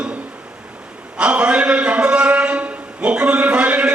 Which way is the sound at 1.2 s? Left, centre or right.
Centre.